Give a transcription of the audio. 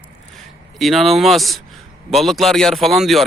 İnanılmaz. Balıklar yer falan diyor.